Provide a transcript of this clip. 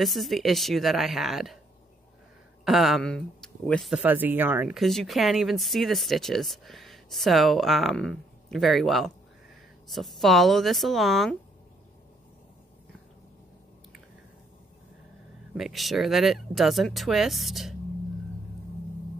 This is the issue that I had with the fuzzy yarn, because you can't even see the stitches so very well. So follow this along. Make sure that it doesn't twist.